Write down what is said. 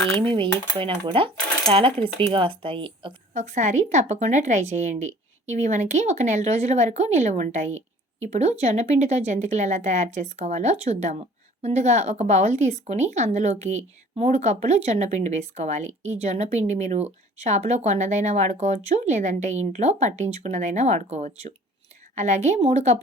ఏమీ వేయకపోయినా కూడా చాలా క్రిస్పీగా వస్తాయి. ఒకసారి తప్పకుండా ట్రై చేయండి. ఇవి మనకి ఒక నెల రోజుల వరకు నిలువ ఉంటాయి. ఇప్పుడు జొన్నపిండితో జంతికలు ఎలా తయారు చేసుకోవాలో చూద్దాము. ముందుగా ఒక బౌల్ తీసుకుని అందులోకి 3 కప్పులు జొన్నపిండి వేసుకోవాలి. ఈ జొన్నపిండి మీరు షాపులో కొన్నదైనా వాడుకోవచ్చు, లేదంటే ఇంట్లో పట్టించుకున్నదైనా వాడుకోవచ్చు. అలాగే 3 కప్పులు.